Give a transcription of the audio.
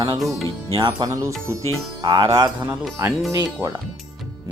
విజ్ఞాపనలు, స్తుతి, ఆరాధనలు అన్నీ కూడా.